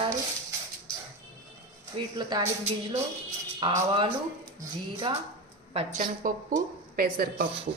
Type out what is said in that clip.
వీటిలో తాలింపు గింజలు ఆవాలు, జీరా, పచ్చనపప్పు, పెసరపప్పు.